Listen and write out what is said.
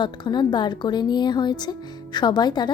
তৎক্ষণাৎ বার করে নিয়ে হয়েছে। সবাই তারা।